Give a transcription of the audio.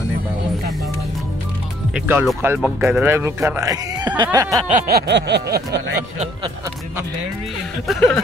Bawal. Ikaw lokal bang ka dara lokal ay. Malaysia. Di ba very